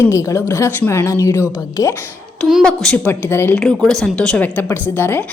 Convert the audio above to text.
ತಂಗಿಗಳು ಗೃಹಲಕ್ಷ್ಮಿ ಹಣ ನೀಡುವ ಬಗ್ಗೆ ತುಂಬ ಖುಷಿ ಪಟ್ಟಿದ್ದಾರೆ. ಎಲ್ಲರೂ ಕೂಡ ಸಂತೋಷ ವ್ಯಕ್ತಪಡಿಸಿದ್ದಾರೆ.